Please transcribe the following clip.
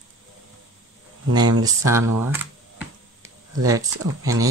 named Sanwa. Let's open